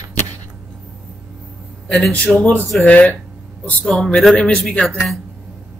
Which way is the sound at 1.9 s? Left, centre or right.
Centre.